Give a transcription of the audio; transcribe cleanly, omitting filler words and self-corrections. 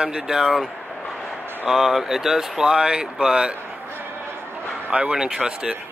It down. It does fly, but I wouldn't trust it.